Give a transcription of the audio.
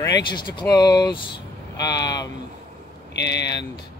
They're anxious to close, and